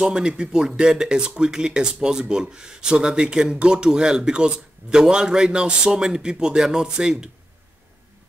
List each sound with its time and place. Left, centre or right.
0.0 s speech: centre